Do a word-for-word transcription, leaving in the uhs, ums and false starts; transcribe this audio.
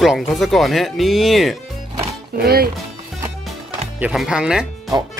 กล่องเขาซะก่อนฮะนี่ เฮ้ย อย่าทำพังนะเอา